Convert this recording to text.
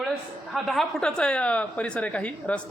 वेळेस हा 10 फुटाचा परिसर आहे काही रस्ता.